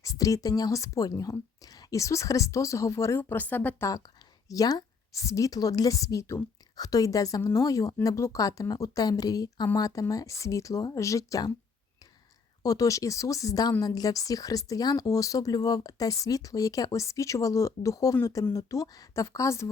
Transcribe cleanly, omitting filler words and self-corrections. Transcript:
Стрітення Господнього. Ісус Христос говорив про себе так: «Я – світло для світу. Хто йде за мною, не блукатиме у темряві, а матиме світло життя». Отож Ісус здавна для всіх християн уособлював те світло, яке освічувало духовну темноту та вказувало